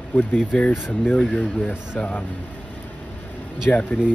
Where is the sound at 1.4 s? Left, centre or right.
Left.